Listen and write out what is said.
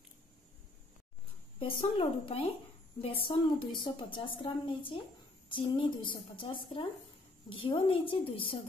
ବେସନ ଲଡ଼ୁ ପାଇଁ ବେସନ ମୁଁ 250 ଗ୍ରାମ ନେଇଛି, ଚିନି 250 ଗ୍ରାମ, ଘିଅ ନେଇଛି 200।